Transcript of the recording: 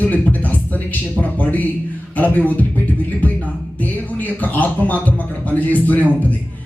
ఎప్పుడైతే హస్తనిక్షేపణ పడి అలా మేము వదిలిపెట్టి వెళ్ళిపోయినా దేవుని యొక్క ఆత్మ మాత్రం అక్కడ పనిచేస్తూనే ఉంటుంది.